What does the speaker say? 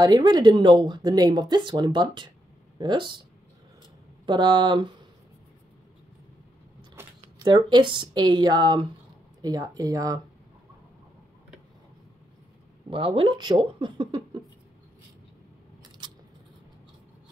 I really didn't know the name of this one in bud. Yes. But there is a well, we're not sure.